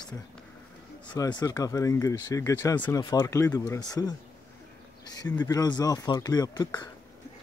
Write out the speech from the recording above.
İşte Slicer Cafe'nin girişi. Geçen sene farklıydı burası. Şimdi biraz daha farklı yaptık.